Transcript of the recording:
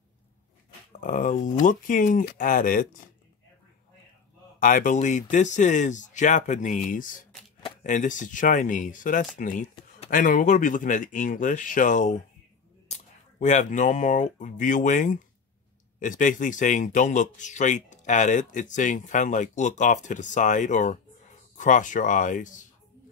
Looking at it, I believe this is Japanese and this is Chinese, so that's neat. I know we're going to be looking at English, so we have normal viewing. It's basically saying don't look straight at it. It's saying kind of like look off to the side or cross your eyes.